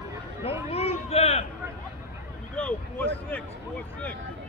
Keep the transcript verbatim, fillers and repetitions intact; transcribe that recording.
Don't lose them. Here we go. Four six, four six.